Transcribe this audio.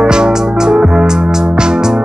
(no speech)